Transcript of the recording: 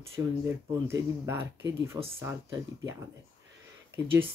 Del ponte di barche di Fossalta di Piave, che